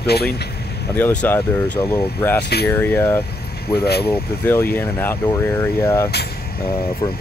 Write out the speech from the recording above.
Building. On the other side, there's a little grassy area with a little pavilion and outdoor area for